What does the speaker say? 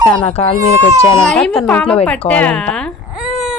తన కాలు మీదకి వచ్చేయాలంట, తన నోట్లో పెట్టుకోవాలంట.